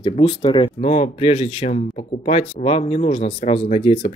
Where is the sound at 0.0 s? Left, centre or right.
Left.